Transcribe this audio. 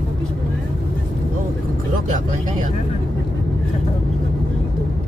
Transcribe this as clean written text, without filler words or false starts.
Oh, gerok ya, kelengkeng ya.